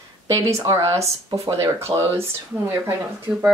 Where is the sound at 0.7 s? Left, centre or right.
Right.